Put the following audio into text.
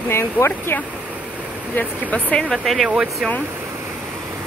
Горки, детский бассейн в отеле «Отиум».